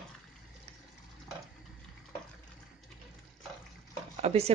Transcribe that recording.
अब इसे